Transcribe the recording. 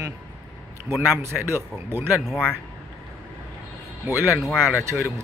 Một năm sẽ được khoảng 4 lần hoa. Mỗi lần hoa là chơi được một.